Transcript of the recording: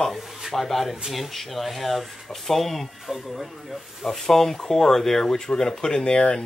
By about an inch, and I have a foam core there, which we're going to put in there and